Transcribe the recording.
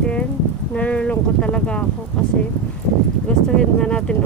Nalulungkot talaga ako kasi gustuhin man natin.